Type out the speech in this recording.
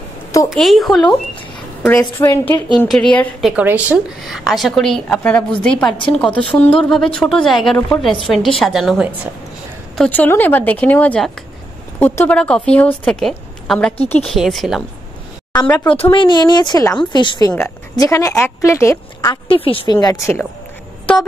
তো এই হলো রেস্টুরেন্টের ইন্টেরিয়ার ডেকোরেশন। আশা করি আপনারা বুঝতেই পারছেন কত সুন্দরভাবে ছোট জায়গার উপর রেস্টুরেন্টটি সাজানো হয়েছে। তো চলুন এবার দেখে নেওয়া যাক উত্তরপাড়া কফি হাউস থেকে আমরা কি কি খেয়েছিলাম। আমরা প্রথমেই নিয়ে নিয়েছিলাম ফিশ ফিঙ্গার, যেখানে এক প্লেটে 8টি ফিশ ফিঙ্গার ছিল। তবে